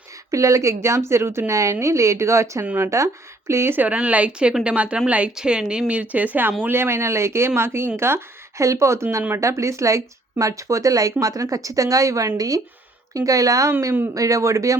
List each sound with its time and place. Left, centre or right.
0.3 s a woman's voice: right